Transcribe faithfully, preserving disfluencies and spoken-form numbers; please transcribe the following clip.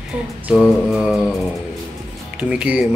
তো আহ, তুমি কি?